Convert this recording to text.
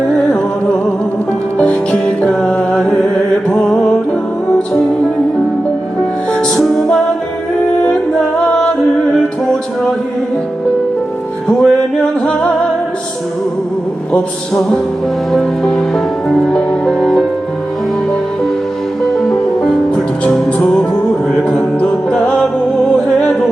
얼어 길가에 버려진 수많은 나를 도저히 외면할 수 없어. 굴뚝 청소부를 관뒀다고 해도.